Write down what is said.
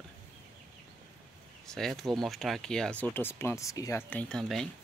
Certo? Vou mostrar aqui as outras plantas que já tem também.